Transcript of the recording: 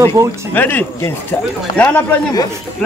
Ready? Gangster. Na play nyimbo.